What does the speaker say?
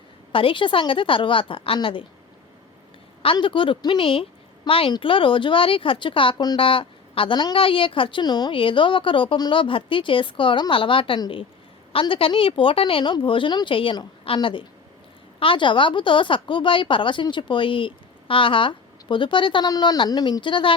పరీక్ష సంగతి తరువాత అన్నది. అందుకు రుక్మిణి, మా ఇంట్లో రోజువారీ ఖర్చు కాకుండా అదనంగా అయ్యే ఖర్చును ఏదో ఒక రూపంలో భర్తీ చేసుకోవడం అలవాటండి. అందుకని ఈ పూట నేను భోజనం చెయ్యను అన్నది. ఆ జవాబుతో సక్కుబాయి పరవశించిపోయి, ఆహా, పొదుపరితనంలో నన్ను మించిన దాన్ని.